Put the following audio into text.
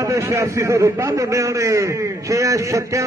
تے 8600 دتا منڈیاں نے، چھے چھکیاں۔